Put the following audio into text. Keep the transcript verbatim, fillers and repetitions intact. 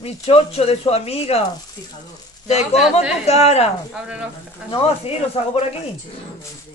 Mi chocho de su amiga. Te No, como tu cara. Ábrelo. No, así, lo saco por aquí.